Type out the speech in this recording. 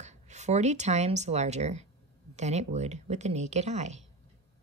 40 times larger than it would with the naked eye.